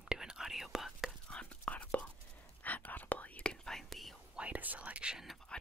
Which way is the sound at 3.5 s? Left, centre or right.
Centre.